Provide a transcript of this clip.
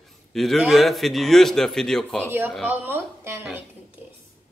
You do the video, use the video call. Video call mode, then I do this.